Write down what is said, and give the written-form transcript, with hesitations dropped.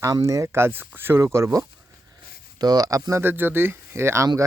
আম নিয়ে কাজ শুরু করব। তো আপনাদের যদি এই আম গাছ